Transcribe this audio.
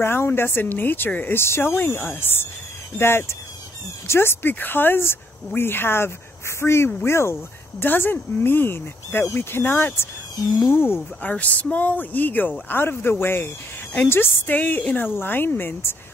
Around us in nature is showing us that just because we have free will doesn't mean that we cannot move our small ego out of the way and just stay in alignment.